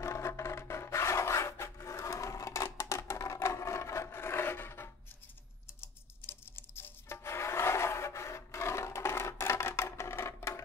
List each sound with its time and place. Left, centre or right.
0.0 s rub: left
5.8 s music: left